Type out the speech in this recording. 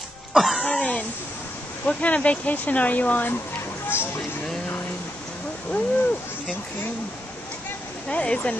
Kevin, what kind of vacation are you on? Woo! Cancun. That is a